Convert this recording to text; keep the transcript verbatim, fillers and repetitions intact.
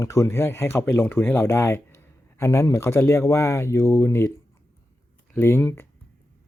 ทุนให้ให้เขาไปลงทุนให้เราได้ อันนั้นเหมือนเขาจะเรียกว่า Unit Link.